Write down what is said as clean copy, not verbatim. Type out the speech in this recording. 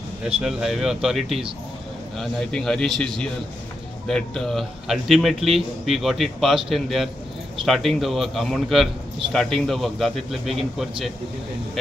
National Highway Authorities, and I think Harish is here, that ultimately we got it passed and they are starting the work. Amonkar starting the work. जाता तितले बेगीन करचे.